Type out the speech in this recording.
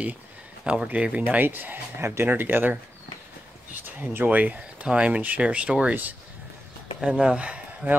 Albergue every night, have dinner together, just enjoy time and share stories. And well,